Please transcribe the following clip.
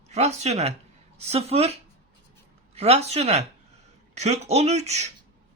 Rasyonel. 0 rasyonel. Kök 13.